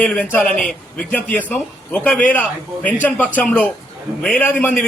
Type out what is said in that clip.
పెంచాలని విజ్ఞప్తి చేస్తున్నాం. ఒకవేళ పెన్షన్ పక్షంలో వేలాది మంది.